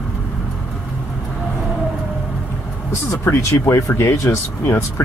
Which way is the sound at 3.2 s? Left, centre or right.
Left.